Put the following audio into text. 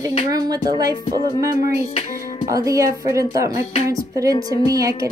Living room with a life full of memories. All the effort and thought my parents put into me, I could